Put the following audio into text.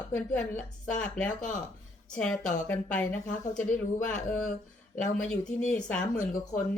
เพื่อนๆทราบแล้วก็แชร์ต่อกันไปนะคะ เขาจะได้รู้ว่า เออ เรามาอยู่ที่นี่30,000กว่าคน